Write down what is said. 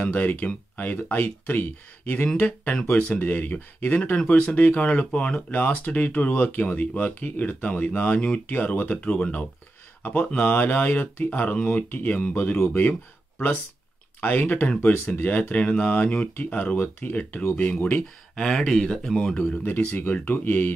എന്തായിരിക്കും? അതായത് I3 ഇതിന്റെ 10% ആയിരിക്കും. ഇതിന്റെ 10% കാണാൻ എളുപ്പമാണ്. ലാസ്റ്റ് ഡേറ്റ് ഒഴിവാക്കിയാൽ മതി, ബാക്കി എടുത്താൽ മതി. 468 രൂപ ഉണ്ടാവും. അപ്പോൾ 4680 രൂപയും പ്ലസ് അതിന്റെ 10% എത്രയാണ്? 468 രൂപയും കൂടി ആഡ് ചെയ്ത എമൗണ്ട് വരും. That is equal to.